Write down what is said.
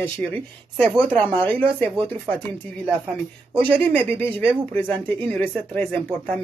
Chéris. C'est votre Amarilo, c'est votre Fatim TV, la famille. Aujourd'hui, mes bébés, je vais vous présenter une recette très importante.